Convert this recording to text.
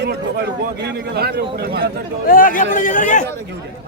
घे पुढे, घे, घे.